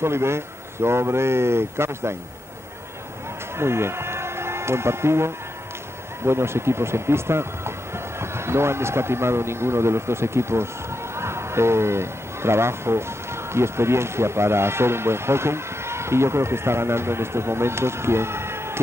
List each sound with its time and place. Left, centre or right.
0.0 s speech: right
3.5 s a man's voice: right